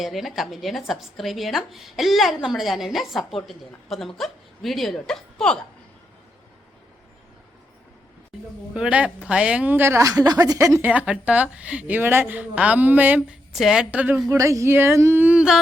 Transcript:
Share ചെയ്യണം, comment ചെയ്യണം, subscribe ചെയ്യണം. എല്ലാവരും നമ്മുടെ ചാനലിനെ സപ്പോർട്ടും ചെയ്യണം. അപ്പം നമുക്ക് വീഡിയോയിലോട്ട് പോകാം. ഇവിടെ ഭയങ്കര ആലോചനയാട്ടോ. ഇവിടെ അമ്മയും ചേട്ടനും കൂടെ എന്താ.